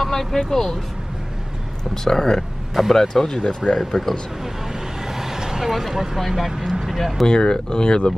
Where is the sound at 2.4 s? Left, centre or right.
Centre.